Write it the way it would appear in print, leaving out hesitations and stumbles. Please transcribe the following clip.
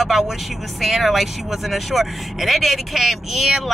About what she was saying, or like she wasn't sure. And that daddy came in.